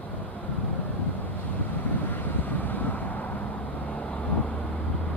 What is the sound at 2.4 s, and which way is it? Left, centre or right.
Vehicle, left.